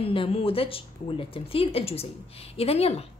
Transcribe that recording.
النموذج ولا التمثيل الجزيئي. إذا يلا.